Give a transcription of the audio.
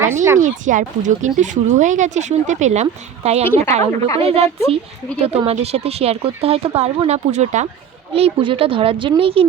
নিয়ে নিয়েছি। আর পুজো কিন্তু শুরু হয়ে গেছে শুনতে পেলাম, তাই আমরা তাড়াহুড়ো করে যাচ্ছি। তো তোমাদের সাথে শেয়ার করতে হয়তো পারবো না পুজোটা। এই পুজোটা ধরার জন্যই কিন্তু।